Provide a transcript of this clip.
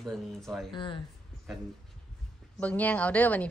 เบิ่งซอยกัน เบิ่งแยงเอาเด้อบัดนี้